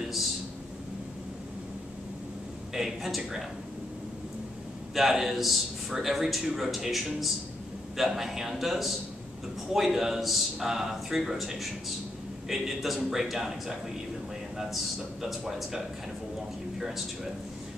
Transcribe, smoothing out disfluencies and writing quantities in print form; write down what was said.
Is a pentagram. That is, for every 2 rotations that my hand does, the poi does 3 rotations. It doesn't break down exactly evenly, and that's why it's got kind of a wonky appearance to it.